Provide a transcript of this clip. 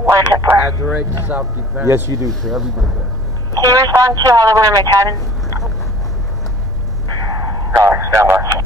I have the right to self-defense. Yes, you do, sir. Everybody does. Can you respond to Hollywood McCadden? Stand by.